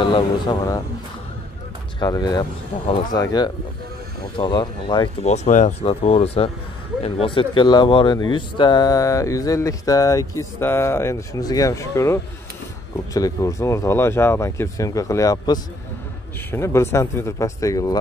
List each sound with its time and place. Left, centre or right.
0.0 s speech: centre
2.0 s speech: centre